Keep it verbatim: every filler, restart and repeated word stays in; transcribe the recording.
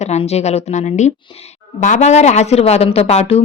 Run చేయగలుగుతున్నానండి. బాబాగారి ఆశీర్వాదంతో పాటు.